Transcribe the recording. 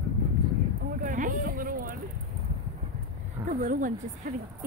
Oh my god, I love the little one. The little one's just having a